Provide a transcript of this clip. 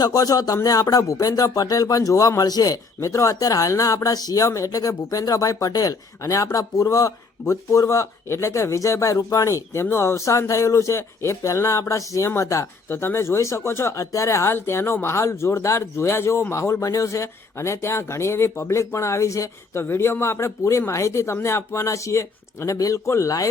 શકો છો, તમને આપણા ભૂપેન્દ્ર પટેલ પણ જોવા મળશે. મિત્રો, અત્યારે હાલના આપણા સીએમ એટલે કે ભૂપેન્દ્રભાઈ પટેલ અને આપણા ભૂતપૂર્વ એટલે કે વિજયભાઈ રૂપાણી, તેમનું અવસાન થયેલું છે. એ પહેલના આપણા સીએમ હતા. તો તમે જોઈ શકો છો, અત્યારે હાલ ત્યાંનો માહોલ જોરદાર જોયા જેવો માહોલ બન્યો છે અને ત્યાં ઘણી એવી પબ્લિક પણ આવી છે. તો વિડીયોમાં આપણે પૂરી માહિતી તમને આપવાના છીએ અને બિલકુલ લાઈવ.